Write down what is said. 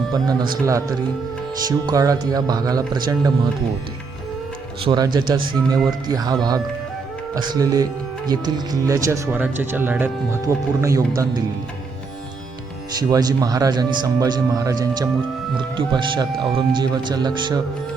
संपन्न नसला तरी शिवकाळात या भागाला प्रचंड महत्त्व होते. स्वराज्याच्या सीमेवरती हा भाग असलेले येथील किल्ल्याच्या स्वराज्याच्या लढ्यात महत्त्वपूर्ण योगदान दिलेले. शिवाजी महाराज आणि संभाजी महाराज यांच्या मृत्यूपश्चात औरंगजेबाच्या लक्ष.